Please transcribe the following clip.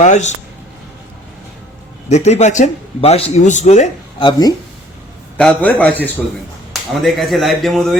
বাস দেখতেই পাচ্ছেন, বাস ইউজ করে আপনি তারপরে পারচেস করবেন। আমাদের কাছে লাইভ ডেমো রয়েছে।